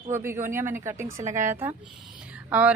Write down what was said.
वो बिगोनिया मैंने कटिंग से लगाया था। और